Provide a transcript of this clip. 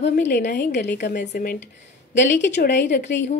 अब हमें लेना है गले का मेजरमेंट। गले की चौड़ाई रख रही हूँ।